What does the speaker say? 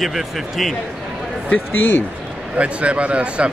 Give it 15. 15. I'd say about a 7.